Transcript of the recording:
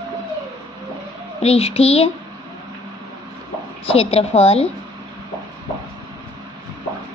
पृष्ठीय क्षेत्रफल।